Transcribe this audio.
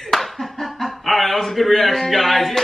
All right, that was a good reaction, guys.